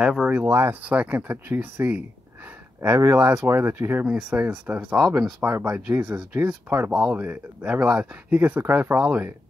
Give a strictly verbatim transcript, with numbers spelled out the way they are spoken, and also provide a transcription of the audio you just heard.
Every last second that you see, every last word that you hear me say and stuff, it's all been inspired by Jesus. Jesus is part of all of it. Every last, he gets the credit for all of it.